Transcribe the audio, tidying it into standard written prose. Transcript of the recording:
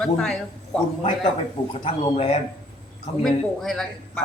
คุณ ใต้ก็ คุณไม่ต้องไปปลุกกระทั่งโรงแรมเขามี ไม่ปลูกให้ละ